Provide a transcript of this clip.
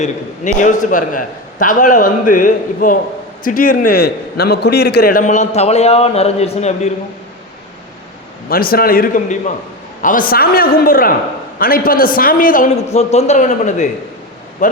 இருக்குது. நீங்கள் யோசிச்சு பாருங்க, தவளை வந்து இப்போ திடீர்னு நம்ம குடியிருக்கிற இடமெல்லாம் தவளையாக நிறைஞ்சிருச்சுன்னு எப்படி இருக்கும்? மனுஷனால் இருக்க முடியுமா? அவன் சாமியை கும்பிடுறான். ஆனால் இப்போ அந்த சாமியை அவனுக்கு தொந்தரவு என்ன பண்ணுது?